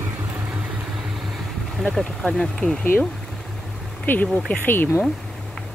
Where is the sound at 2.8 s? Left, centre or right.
Left.